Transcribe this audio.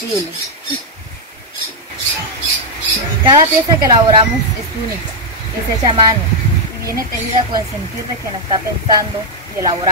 Cada pieza que elaboramos es única, es hecha a mano y viene tejida con el sentir de quien la está pensando y elaborando.